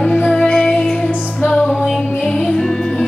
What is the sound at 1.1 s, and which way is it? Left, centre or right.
Music, left.